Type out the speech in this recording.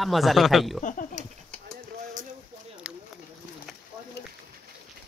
मजाले खाइयो।